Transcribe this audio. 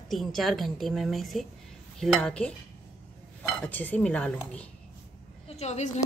3-4 घंटे में मैं इसे हिला के अच्छे से मिला लूँगी। तो 24 घंटे।